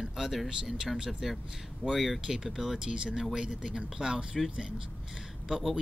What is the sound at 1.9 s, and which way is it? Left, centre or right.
Speech, centre.